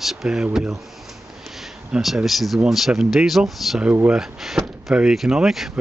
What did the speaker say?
Spare wheel. Now, so this is the 1.7 diesel, so very economic.